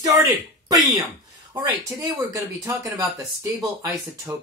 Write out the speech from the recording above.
Started! Bam! All right, today we're going to be talking about the stable isotope.